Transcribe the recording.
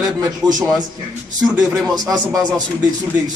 Élèves maîtres au chômage sur des vraiment en se basant sur des.